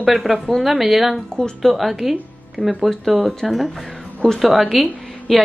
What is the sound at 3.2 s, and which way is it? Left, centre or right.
A woman's voice, centre.